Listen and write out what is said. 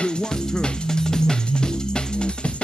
2, 1, 2.